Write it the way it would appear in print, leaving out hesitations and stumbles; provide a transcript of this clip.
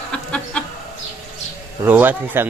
रोवत हे संग।